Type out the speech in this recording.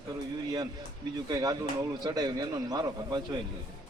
કરું યુરિયા, બીજું કંઈક આડું નવળું ચડાવ્યું ને એનો ને મારો કપાસ જોઈ લીધો.